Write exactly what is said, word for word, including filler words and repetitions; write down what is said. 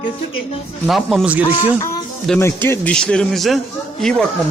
Ne yapmamız gerekiyor? Demek ki dişlerimize iyi bakmamız.